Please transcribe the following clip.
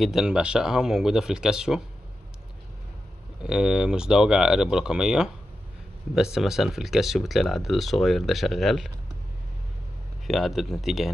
جدا بعشقها، وموجودة في الكاسيو، مزدوجة عقارب رقمية. بس مثلا في الكاسيو بتلاقي العداد الصغير ده شغال، في عداد نتيجة.